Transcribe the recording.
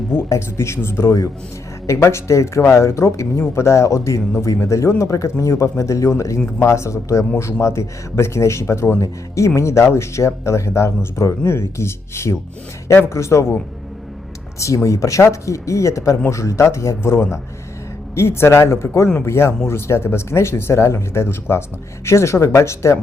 Любу екзотичну зброю. Як бачите, я відкриваю airdrop, і мені випадає один новий медальйон. Наприклад, мені випав медальйон Ringmaster, тобто я можу мати безкінечні патрони. І мені дали ще легендарну зброю, ну і якийсь heal. Я використовую ці мої перчатки, і я тепер можу літати як ворона. І це реально прикольно, бо я можу стріляти безкінечно, і це реально виглядає дуже класно. Ще зайшов, як бачите,